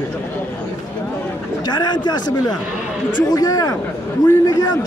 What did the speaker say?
Garantiyasi bilan, uchug'iga ham, o'yiniga ham.